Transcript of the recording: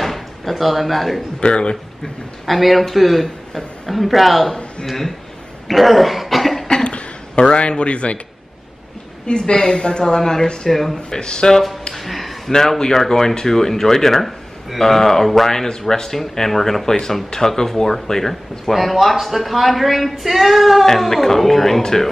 That's all that matters. Barely. I made him food. I'm proud. Orion, what do you think? He's babe. That's all that matters too. Now we are going to enjoy dinner. Orion is resting, and we're going to play some Tug of War later as well. And watch The Conjuring 2! And The Conjuring 2.